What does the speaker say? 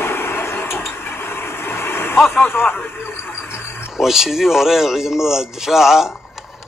Waa jiidihii hore ee ciidamada difaaca.